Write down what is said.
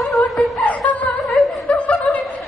ทำไมทำไม